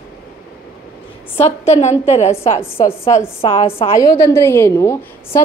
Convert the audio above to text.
ಸತ್ತ ನಂತರ ಸಾಯೋದಂದರೆ ಏನು?